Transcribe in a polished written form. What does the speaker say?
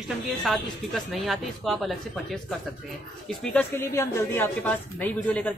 System के साथ speakers नहीं आते, इसको आप अलग से परचेस कर सकते हैं। स्पीकर्स के लिए भी हम जल्दी आपके पास नई वीडियो लेकर।